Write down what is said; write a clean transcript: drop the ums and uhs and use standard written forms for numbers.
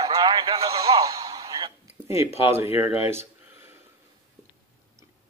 Bro, I ain't done nothing wrong. Let me pause it here, guys.